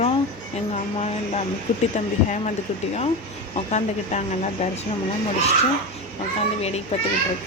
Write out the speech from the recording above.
எங்கள் அம்மா, இந்த குட்டி தம்பி ஹேமந்த் குட்டியும் உட்காந்துக்கிட்டாங்க. எல்லாம் தரிசனமெல்லாம் முடிச்சுட்டு உட்காந்து வேடிக்கை பார்த்துக்கிட்டு.